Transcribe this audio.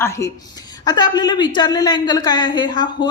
आहे. आता आपल्याला विचारलेला अँगल काय आहे? हा होल.